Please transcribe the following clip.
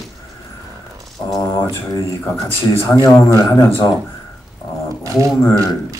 저희가 같이 상영을 하면서 호응을